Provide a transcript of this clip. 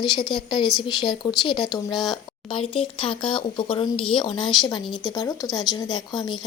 সাথে একটা recipe share করছি, এটা তোমরা বাড়িতে থাকা উপকরণ দিয়ে অনায়াসে বানিয়ে নিতে পারো। তো তার জন্য দেখো আমি এখানে